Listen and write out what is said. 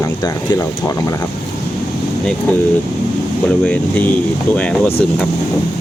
หลังจากที่เราถอดออกมาแล้วครับ นี่คือบริเวณที่ตู้แอร์รั่วซึมครับ